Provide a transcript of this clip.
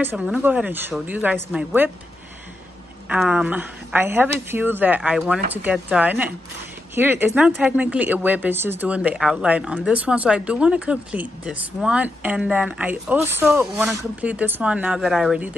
So I'm gonna go ahead and show you guys my WIP. I have a few that I wanted to get done. Here, it's not technically a WIP, it's just doing the outline on this one. So I do want to complete this one. And then I also want to complete this one now that I already did.